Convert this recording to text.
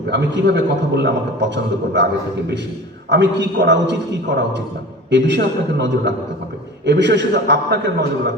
আমি কিভাবে কথা বললে আমাকে পছন্দ করবে আগে থেকে বেশি, আমি কি করা উচিত কি করা উচিত না, এ বিষয়ে আপনাকে নজর রাখতে হবে। এ বিষয়ে শুধু আপনাকে নজর রাখতে।